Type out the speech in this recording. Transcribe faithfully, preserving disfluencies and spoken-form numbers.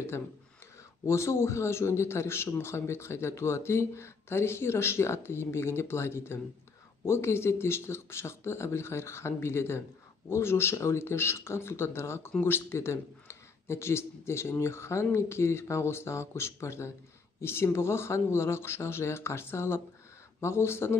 Осы оқиға жөнінде тарихшы Мұхаммед Хайдар Дулати «Тарихи Рашиди» атты еңбегінде былай дейді: Ол кезде Дешті Қыпшақты Әбілқайыр хан биледі. Ол Жошы әулетінен шыққан сұлтандарға күн көрсетпеді. Нәтижесінде Жәнібек хан мен Керей Моғолстанға көшіп барды. Есенбұға хан оларды құшақ жая қарсы алып, Моғолстанның.